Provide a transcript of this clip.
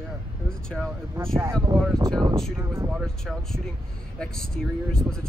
Yeah, it was a challenge. Well, shooting on the water is a challenge. Shooting with water is a challenge. Shooting exteriors was a